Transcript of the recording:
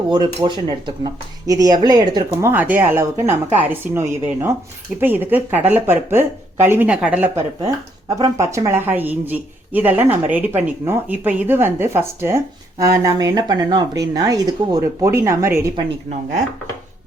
ஒரு போர்ஷன் எடுத்துக்கணும். இது எவ்வளோ எடுத்துருக்கோமோ அதே அளவுக்கு நமக்கு அரிசி நொய் வேணும். இப்போ இதுக்கு கடலைப்பருப்பு, கழுவின கடலைப்பருப்பு, அப்புறம் பச்சை மிளகாய், இஞ்சி, இதெல்லாம் நம்ம ரெடி பண்ணிக்கணும். இப்போ இது வந்து ஃபஸ்ட்டு நம்ம என்ன பண்ணணும் அப்படின்னா, இதுக்கு ஒரு பொடி நம்ம ரெடி பண்ணிக்கணுங்க.